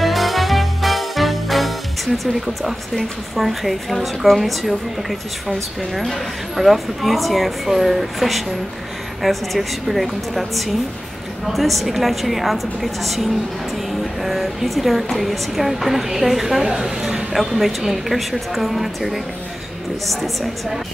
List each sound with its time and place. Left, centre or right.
0.0 s music: centre
3.3 s speech: centre
6.5 s speech: centre
14.2 s a woman's voice: centre